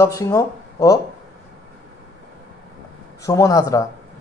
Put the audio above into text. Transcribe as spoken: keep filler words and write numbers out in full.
সিংহ ও Suman Hazra.